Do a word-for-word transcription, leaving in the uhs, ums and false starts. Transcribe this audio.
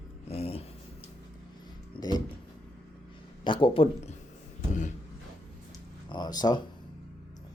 Mm. Di. Dako pod. Mm. Oh, so.